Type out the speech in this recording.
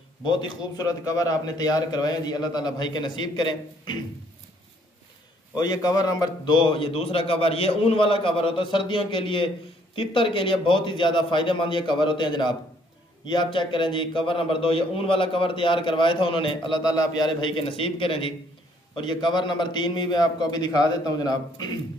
बहुत ही खूबसूरत कवर आपने तैयार करवाए हैं जी, अल्लाह ताला भाई के नसीब करें। और ये कवर नंबर 2, ये दूसरा कवर, ये ऊन वाला कवर होता है, सर्दियों के लिए, तितर के लिए बहुत ही ज़्यादा फ़ायदेमंद ये कवर होते हैं जनाब। ये आप चेक करें जी, कवर नंबर 2, ये ऊन वाला कवर तैयार करवाया था उन्होंने, अल्लाह ताला प्यारे भाई के नसीब करें जी। और ये कवर नंबर 3 भी मैं आपको अभी दिखा देता हूँ जनाब।